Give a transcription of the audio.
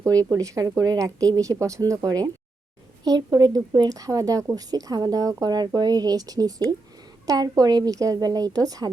করে পরিষ্কার করে রাখতেই বেশি পছন্দ করে। এরপরে দুপুরের খাওয়া দাওয়া করছি। খাওয়া দাওয়া করার পরে রেস্ট নিছি। তারপরে বিকেলবেলায় তো ছাদে।